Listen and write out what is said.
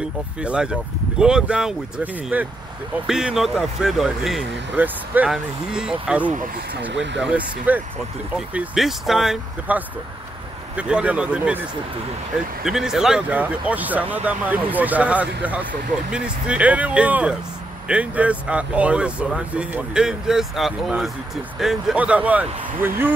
Elijah, go down with him, be not afraid of him. And he arose and went down with him unto the king. This time, the pastor, the calling of the ministry to him. The ministry Elijah, of the usher, is another man the of God that has in the house of God. The ministry of angels. Angels are always surrounding him. Angels are always with him. Angels. Otherwise, when you